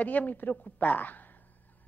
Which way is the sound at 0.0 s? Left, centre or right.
Left.